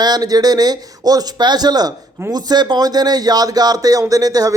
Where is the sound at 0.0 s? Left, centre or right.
Right.